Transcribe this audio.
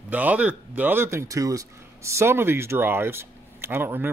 The other thing too is some of these drives, I don't remember.